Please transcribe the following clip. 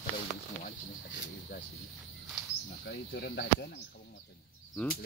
Pada ujung semua di sini satu irigasi. Maka itu rendah itu nang kawang motornya.